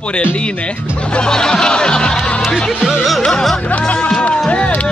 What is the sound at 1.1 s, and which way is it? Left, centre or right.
Speech, left.